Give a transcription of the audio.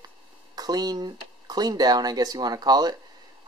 clean down, I guess you want to call it.